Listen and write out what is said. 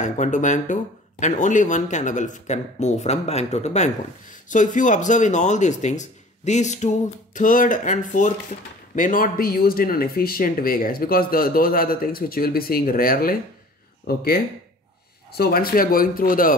Bank 1 to bank 2, and only one CANOWEL can move from bank 2 to bank 1. So if you observe in all these things, these two, third and fourth, may not be used in an efficient way, guys, because those are the things which you will be seeing rarely. Okay, so once we are going through the